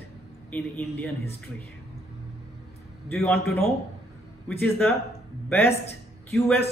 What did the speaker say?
in Indian history? Do you want to know which is the best QS